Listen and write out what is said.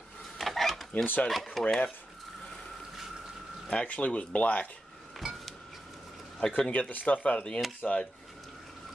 The inside of the carafe actually was black. I couldn't get the stuff out of the inside.